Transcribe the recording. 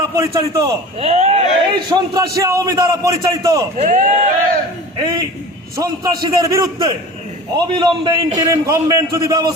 পরিচালিত, এই সন্ত্রাসী আওয়ামী দ্বারা পরিচালিত এই সন্ত্রাসীদের বিরুদ্ধে অবিলম্বে ইন্টারিম গভর্নমেন্ট যদি ব্যবস্থা।